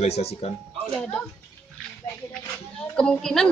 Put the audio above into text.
Realisasikan. Nggak ada. Kemungkinan.